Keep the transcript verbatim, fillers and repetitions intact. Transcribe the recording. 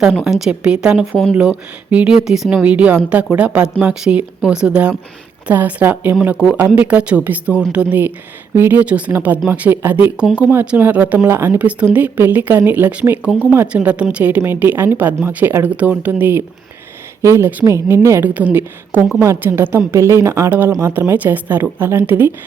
అని చెప్పి తన ఫోన్లో వీడియో తీసిన వీడియో అంతా కూడా పద్మాక్షి, వసుధ, సహస్ర, యమునకు అంబిక చూపిస్తూ ఉంటుంది. వీడియో చూసిన పద్మాక్షి, అది కుంకుమార్చన వ్రతంలా అనిపిస్తుంది, పెళ్లి కాని లక్ష్మి కుంకుమార్చన వ్రతం చేయటం ఏంటి అని పద్మాక్షి అడుగుతూ ఉంటుంది. ఏ లక్ష్మి, నిన్నే అడుగుతుంది, కుంకుమార్చన వ్రతం పెళ్ళైన ఆడవాళ్ళు మాత్రమే చేస్తారు, అలాంటిది.